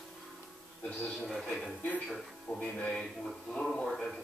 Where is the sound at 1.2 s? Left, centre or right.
Centre.